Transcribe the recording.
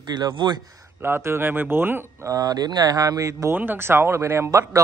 Kỳ là vui là từ ngày 14 đến ngày 24 tháng 6 là bên em bắt đầu.